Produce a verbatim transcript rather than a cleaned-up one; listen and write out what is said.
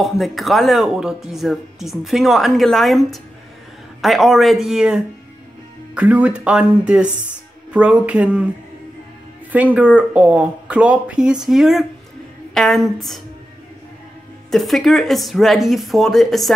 Eine Kralle oder diese, diesen Finger angeleimt. I already glued on this broken finger or claw piece here, and the figure is ready for the assembly.